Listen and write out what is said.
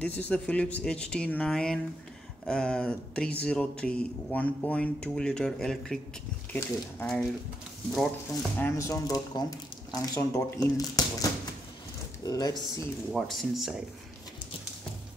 This is the Philips HD9303 1.2 liter electric kettle I brought from Amazon.com, Amazon.in. Let's see what's inside.